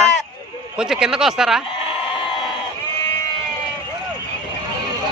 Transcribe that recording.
కొంచెం కిందకు వస్తారా?